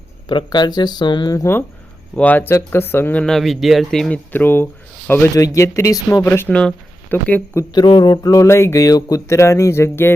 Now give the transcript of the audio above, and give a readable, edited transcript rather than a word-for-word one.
પ્રકાર છે સમૂહ વાચક સંજ્ઞા, વિદ્યાર્થી મિત્રો. હવે જોઈએ 30મો પ્રશ્ન. તો કે કૂતરો રોટલો લઈ ગયો, કૂતરાની જગ્યાએ.